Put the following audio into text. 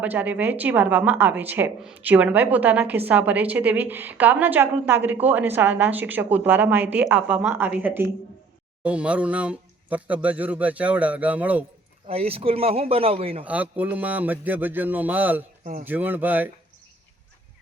બજારે વહેંચી મારવામાં આવે છે. જીવણભાઈ પોતાના ખિસ્સા ભરે છે તેવી ગામના જાગૃત નાગરિકો અને શાળાના શિક્ષકો દ્વારા માહિતી આપવામાં આવી હતી. મારું નામ પ્રતાપભાઈ જરુભાઈ ચાવડા, ગામ અળવ. આ સ્કૂલમાં શું બનાવ બન્યો? આ કુલમાં મધ્ય ભજનનો માલ જીવણભાઈ.